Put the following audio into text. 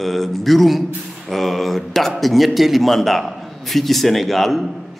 Mbirum dàq ñetteeli mandat fii ci Sénégal.